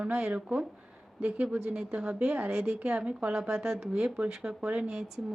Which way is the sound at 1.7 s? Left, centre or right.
Right.